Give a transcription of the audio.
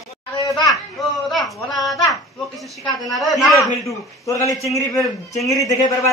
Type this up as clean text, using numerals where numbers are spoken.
আরে দা, ও দা, ওলা দা, মোক কিছু শিখা দে না রে। কি রে ফেলটু, তোর খালি চেংড়ি চেংড়ি দেখে বেরবা।